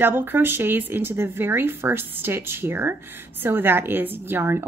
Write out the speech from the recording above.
Double crochets into the very first stitch here. So that is yarn